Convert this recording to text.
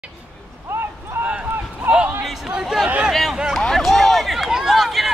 Down. Walk in.